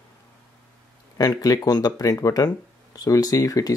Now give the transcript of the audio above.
and click on the print button. So we'll see if it is.